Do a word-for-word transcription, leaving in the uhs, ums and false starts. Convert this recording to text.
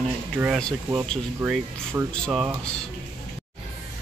Jurassic Welch's grapefruit sauce.